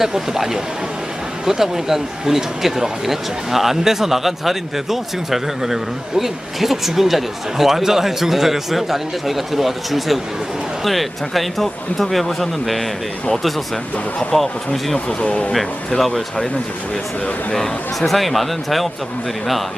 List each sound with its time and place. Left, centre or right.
0.0 s speech: centre
14.3 s speech: centre
14.9 s speech: centre
16.0 s speech: centre
17.5 s speech: centre